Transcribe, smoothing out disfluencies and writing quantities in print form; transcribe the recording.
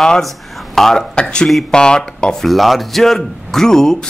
Are actually part of larger groups.